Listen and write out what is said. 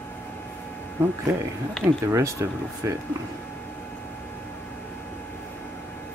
Okay, I think the rest of it will fit.